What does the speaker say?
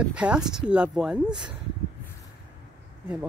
Past loved ones. We have a